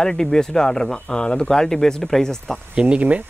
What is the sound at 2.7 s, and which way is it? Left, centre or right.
Speech, right.